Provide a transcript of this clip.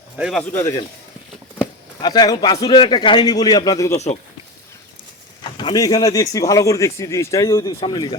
এই বাছুরটা দেখেন। আচ্ছা, এখন বাছুরের একটা কাহিনী বলি আপনাদের দর্শক। আমি এখানে দেখছি, ভালো করে দেখছি জিনিসটা, এই ওই সামনে লিখা।